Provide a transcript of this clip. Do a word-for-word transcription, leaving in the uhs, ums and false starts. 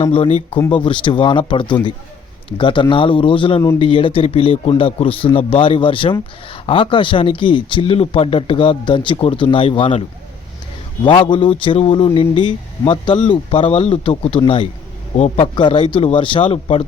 లోని కుంభవృష్టి వాన పడుతుంది. గత నాలుగు రోజుల నుండి ఎడతెరిపి లేకుండా కురుస్తున్న భారీ వర్షం ఆకాశానికి చిల్లులు పడ్డట్టుగా దంచి కొడుతున్నాయి వానలు. వాగులు చెరువులు నిండి మత్తళ్ళు పరవళ్ళు తొక్కుతున్నాయి. ఓ పక్క రైతులు వర్షాలు పడు.